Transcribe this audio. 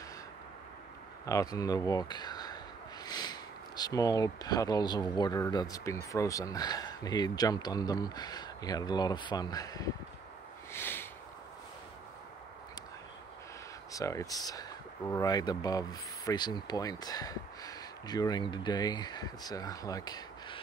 Out on the walk, small puddles of water that's been frozen. And he jumped on them. He had a lot of fun. So it's right above freezing point during the day. It's like